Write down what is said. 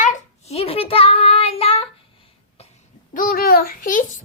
Jüpiter hala duruyor. Hiç.